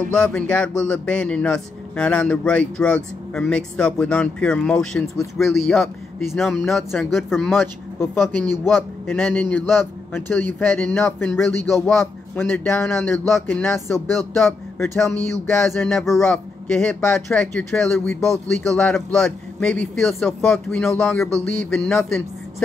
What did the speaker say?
Love and God will abandon us. Not on the right drugs or mixed up with unpure emotions. What's really up? These numb nuts aren't good for much, but fucking you up and ending your love until you've had enough and really go off when they're down on their luck and not so built up. Or tell me you guys are never off. Get hit by a tractor trailer, we'd both leak a lot of blood. Maybe feel so fucked we no longer believe in nothing.